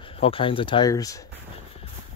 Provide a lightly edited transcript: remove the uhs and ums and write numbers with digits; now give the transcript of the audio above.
All kinds of tires.